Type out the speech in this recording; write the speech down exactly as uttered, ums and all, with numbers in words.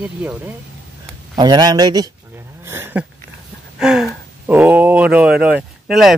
เฮ็ดเหี่ยวเด้ เอาอย่านางเลยดิ เอาอย่านาง โอ้โดยโดยนี่แหละ。